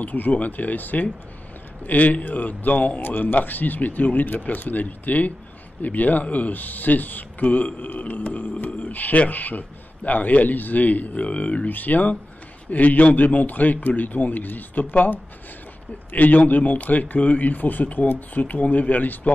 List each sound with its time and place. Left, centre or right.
0.0 s a man's voice: left
3.0 s speech: left
11.7 s speech: left